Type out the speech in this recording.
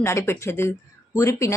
நடைபெற்றது. உறுப்பினர்.